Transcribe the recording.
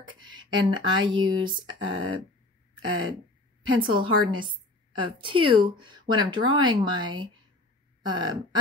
And I use a pencil hardness of 2 when I'm drawing my